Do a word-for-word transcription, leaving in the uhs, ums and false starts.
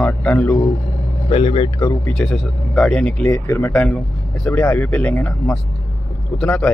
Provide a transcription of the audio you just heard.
Turn लूँ, पहले wait करूँ पीछे से गाड़ियाँ निकले फिर मैं टर्न लूँ। ऐसे बढ़िया हाईवे पे लेंगे ना मस्त, उतना तो है।